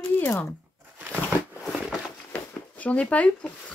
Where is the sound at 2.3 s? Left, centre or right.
Centre.